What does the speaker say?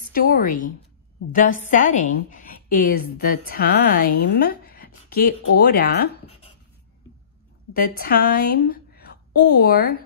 Story. The setting is the time, qué hora, the time, or